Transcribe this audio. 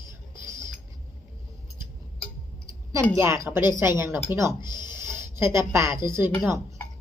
น้ำยาก็บ่ได้ใส่หยังดอกพี่น้อง ใส่แต่ปลาซื่อๆ พี่น้อง